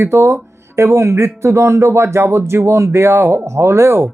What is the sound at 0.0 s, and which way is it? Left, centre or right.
Speech, right.